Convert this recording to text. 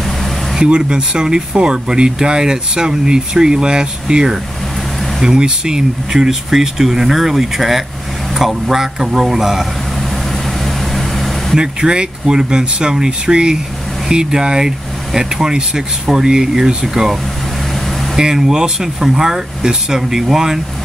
He would have been 74, but he died at 73 last year. And we seen Judas Priest doing an early track called Rocka Rolla. Nick Drake would have been 73. He died at 26, 48 years ago. Ann Wilson from Heart is 71.